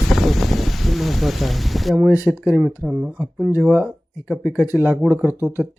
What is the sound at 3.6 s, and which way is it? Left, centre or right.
Speech, centre.